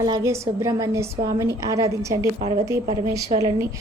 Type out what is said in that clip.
అలాగే సుబ్రహ్మణ్య స్వామిని ఆరాధించండి. పార్వతీ పరమేశ్వరుని.